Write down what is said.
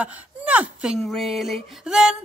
Nothing really. Then.